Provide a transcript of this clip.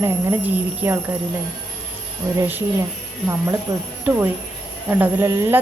എങ്ങനെ ജീവിക്കുക ആൾക്കാരില്ലേ? ഒരു രക്ഷയില്ല, നമ്മൾ പെട്ടുപോയി. കണ്ടോ, അതിലെല്ലാ.